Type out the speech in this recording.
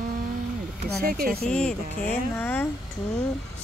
이렇게 세 개 있습니다. 이렇게 하나, 둘,